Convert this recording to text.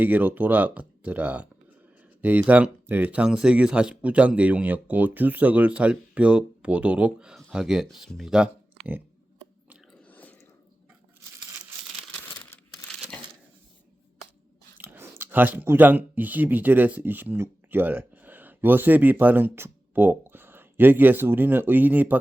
에게로 돌아갔더라. 네, 이상 창세기 49장 내용이었고 주석을 살펴보도록 하겠습니다. 예. 49장 22절에서 26절 요셉이 받은 축복. 여기에서 우리는 의인이